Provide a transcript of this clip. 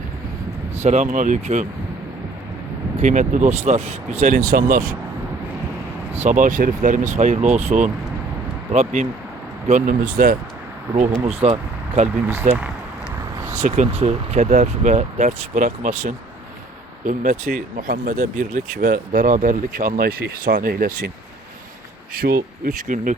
Selamun aleyküm. Kıymetli dostlar, güzel insanlar. Sabah şeriflerimiz hayırlı olsun. Rabbim gönlümüzde, ruhumuzda, kalbimizde sıkıntı, keder ve dert bırakmasın. Ümmeti Muhammed'e birlik ve beraberlik anlayışı ihsan eylesin. Şu 3 günlük